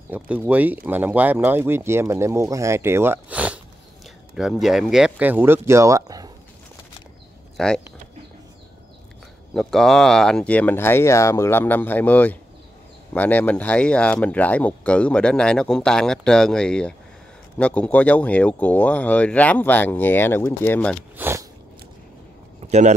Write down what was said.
Gốc tứ quý mà năm ngoái em nói quý anh chị em mình em mua có 2 triệu á. Rồi em về em ghép cái hũ đức vô á. Đấy. Nó có anh chị em mình thấy 15 năm 20. Mà anh em mình thấy mình rải một cử mà đến nay nó cũng tan hết trơn thì nó cũng có dấu hiệu của hơi rám vàng nhẹ nè quý anh chị em mình. Cho nên.